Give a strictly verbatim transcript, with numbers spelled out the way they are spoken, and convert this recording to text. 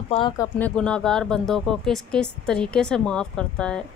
पाक अपने गुनाहगार बंदों को किस किस तरीके से माफ़ करता है।